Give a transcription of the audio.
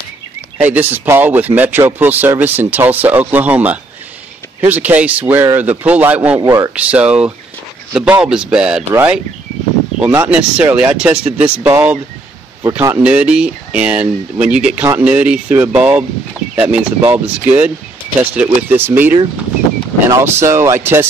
Hey, this is Paul with Metro Pool Service in Tulsa, Oklahoma. Here's a case where the pool light won't work, so the bulb is bad, right? Well, not necessarily. I tested this bulb for continuity, and when you get continuity through a bulb, that means the bulb is good. Tested it with this meter, and also I tested